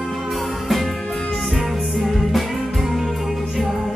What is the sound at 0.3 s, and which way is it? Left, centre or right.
Music, centre.